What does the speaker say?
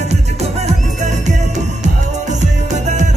तुझको मैं हग करके। I wanna say.